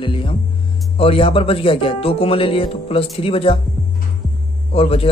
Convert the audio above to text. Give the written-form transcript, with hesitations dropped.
ले लिए हम, और यहाँ पर बच गया क्या, 2 कॉमन ले लिए तो +3 बचा, और बचेगा।